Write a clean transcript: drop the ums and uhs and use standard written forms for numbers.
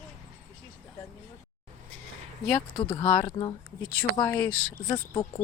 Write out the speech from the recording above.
Як тут гарно, відчуваєш заспокоєння.